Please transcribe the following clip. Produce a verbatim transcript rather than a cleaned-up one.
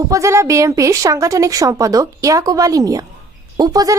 উপজেলা বিএনপির সাংগঠনিক সম্পাদক ইয়াকুব আলী মিয়া, উপজেলা।